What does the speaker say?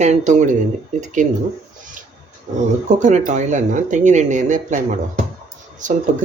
Stand ತೊಗೊಂಡಿದ್ದೇನೆ. ಇದಕ್ಕಿನ್ನು coconut ಆಯಿಲನ್ನು, ತೆಂಗಿನ ಎಣ್ಣೆಯನ್ನು ಅಪ್ಲೈ ಮಾಡುವ ಸ್ವಲ್ಪ.